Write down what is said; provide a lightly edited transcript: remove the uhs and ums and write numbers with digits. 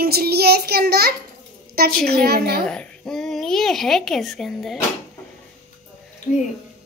Chilli है इसके अंदर ताकि चिली खराब ना हो। विनेगर ये है क्या इसके अंदर?